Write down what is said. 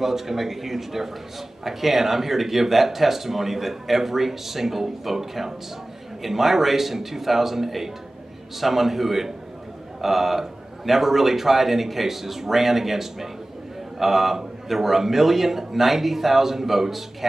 Votes can make a huge difference. I can. I'm here to give that testimony that every single vote counts. In my race in 2008, someone who had never really tried any cases ran against me. There were 1,090,000 votes cast.